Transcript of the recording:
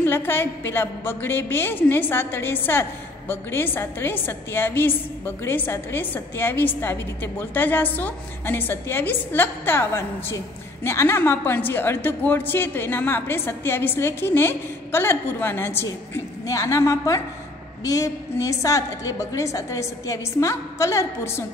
લખાય? પેલા બગડે 2 ને સાતડે 7, બગડે સાતડે 27, બગડે સાતડે 27. તો આવી રીતે બોલતા જશો અને 27 લખતા આવવાનું છે. ને આનામાં પણ જે અર્ધગોળ છે તો એનામાં આપણે 27 લખીને કલર પૂરવાના છે. ને આનામાં પણ 2 ને 7 એટલે બગડે સાતડે 27માં કલર પૂરશું.